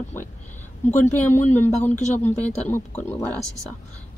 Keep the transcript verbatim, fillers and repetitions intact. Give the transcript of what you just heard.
Mwen. M konn penyen moun, men m pa konn kijan pou m penyen tèt mwen pou kont mwen. Voilà, c'est ça.